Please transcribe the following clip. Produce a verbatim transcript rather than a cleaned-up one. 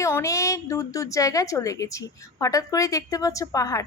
অনেক দূর দূর জায়গায় চলে গেছি। হঠাৎ করেই দেখতে পাচ্ছ পাহাড়।